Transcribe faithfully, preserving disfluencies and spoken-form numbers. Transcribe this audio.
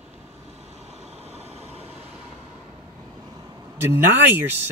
Deny yourself.